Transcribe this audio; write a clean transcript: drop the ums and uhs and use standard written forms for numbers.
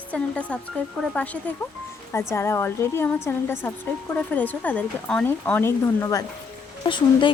চ্যানেলটা সাবস্ক্রাইব করে পাশে থেকো। আর যারা অলরেডি আমার চ্যানেলটা সাবস্ক্রাইব করে ফেলেছো তাদেরকে অনেক অনেক ধন্যবাদ। শুনতেই।